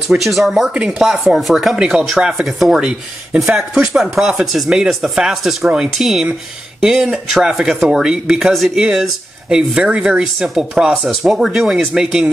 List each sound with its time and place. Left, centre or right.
0.2 s speech: centre
1.8 s speech: centre
2.4 s speech: centre
3.5 s speech: centre
8.0 s speech: centre
8.4 s speech: centre
8.7 s speech: centre
9.8 s speech: centre